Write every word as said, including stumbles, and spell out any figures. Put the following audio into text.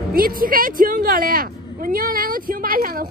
你听还听歌嘞？我娘来都听八天的。